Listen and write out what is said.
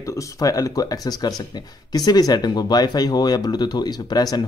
तो उस फाइल को एक्सेस कर सकते हैं। किसी भी सेटिंग को, वाईफाई हो या ब्लूटूथ हो, इस पर प्रेस एंड।